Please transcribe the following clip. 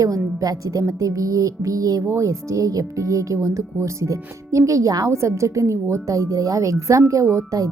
ಒಂದು ಬ್ಯಾಚ್ ಇದೆ. ಮತ್ತು VAO, SDA, FDAಗೆ ಒಂದು ಕೋರ್ಸ್ ಇದೆ. ನಿಮಗೆ ಯಾವ ಸಬ್ಜೆಕ್ಟ್ ನೀವು ಓದ್ತಾ ಇದ್ದೀರಾ, ಯಾವ ಎಕ್ಸಾಮ್ಗೆ ಓದ್ತಾ.